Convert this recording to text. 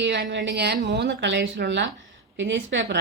ചെയ്യാൻ വേണ്ടി ഞാൻ 3 കളേഴ്സിലുള്ള ഫിനിഷ് പേപ്പർ.